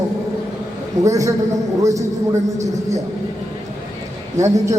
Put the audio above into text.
മുകേഷ് ഏട്ടനും ഉർവശിച്ചും കൂടെ ഒന്ന് ചിരിക്കുക. ഞാൻ ചോദിച്ചു,